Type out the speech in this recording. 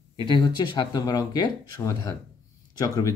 এটাই হচ্ছে 7 নম্বর অঙ্কের সমাধান। চক্রবৃদ্ধি।